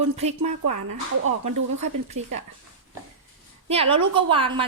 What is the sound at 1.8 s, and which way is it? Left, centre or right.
Speech, centre.